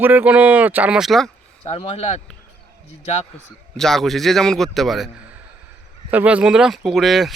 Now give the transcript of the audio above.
পুকুরের কোনো চার মশলা? চার মশলা যা খুশি, যা খুশি, যে যেমন করতে পারে। তারপর বন্ধুরা পুকুরে।